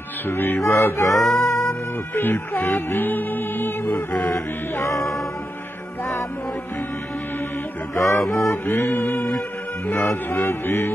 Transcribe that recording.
ცვივა და ფიფქები მღერიან. გამოდით, გამოდით ნაზვები.